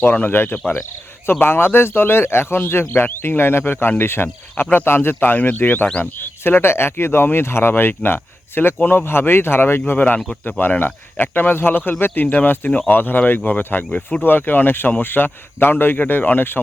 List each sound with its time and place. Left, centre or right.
0.0 s speech: left